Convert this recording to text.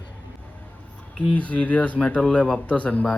কি serious matter লয়ে ভাবতেছেন ভাই?